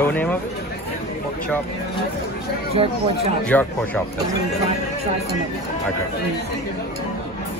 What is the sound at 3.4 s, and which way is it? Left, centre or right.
Speech, centre.